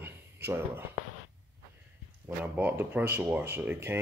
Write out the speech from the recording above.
trailer. When I bought the pressure washer, it came